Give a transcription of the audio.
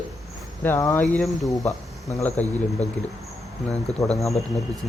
ഒരു 1000 രൂപ നിങ്ങളെ കയ്യിലുണ്ടെങ്കിൽ നിങ്ങൾക്ക് തുടങ്ങാൻ പറ്റുന്ന ഒരു ബിസിനസ്.